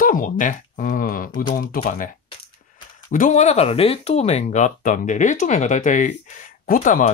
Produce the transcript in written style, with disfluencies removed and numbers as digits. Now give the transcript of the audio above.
たもんね。うん。うどんとかね。うどんはだから冷凍麺があったんで、冷凍麺がだいたい5玉。